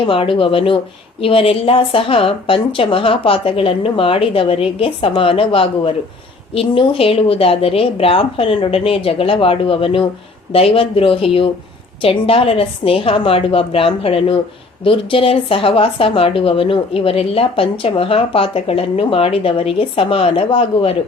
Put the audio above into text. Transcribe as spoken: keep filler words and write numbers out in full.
ಮಾಡುವವನು ಇವರೆಲ್ಲ ಸಹ ಪಂಚಮಹಾಪಾತಗಳನ್ನು ಮಾಡಿದವರಿಗೆ ಸಮಾನವಾಗುವರು. ಇನ್ನೂ ಹೇಳುವುದಾದರೆ ಬ್ರಾಹ್ಮಣನೊಡನೆ ಜಗಳವಾಡುವವನು, ದೈವದ್ರೋಹಿಯು, ಚಂಡಾಲರ ಸ್ನೇಹ ಮಾಡುವ ಬ್ರಾಹ್ಮಣನು, ದುರ್ಜನರ ಸಹವಾಸ ಮಾಡುವವನು ಇವರೆಲ್ಲ ಪಂಚಮಹಾಪಾತಗಳನ್ನು ಮಾಡಿದವರಿಗೆ ಸಮಾನವಾಗುವರು.